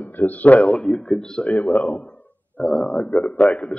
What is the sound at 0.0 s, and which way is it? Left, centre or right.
A man's voice, left.